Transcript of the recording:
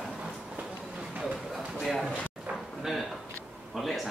Anai, lĕ sa.